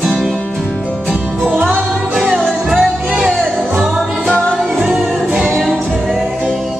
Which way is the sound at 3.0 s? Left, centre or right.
Centre.